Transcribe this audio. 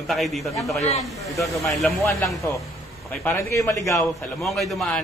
Punta kayo dito, dito kayo kumain. Lamuan lang to. Okay, para hindi kayo maligaw, sa Lamuan kayo dumaan.